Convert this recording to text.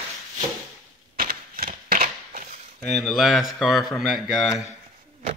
And the last card from that guy.